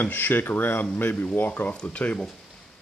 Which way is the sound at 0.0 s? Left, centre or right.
Left.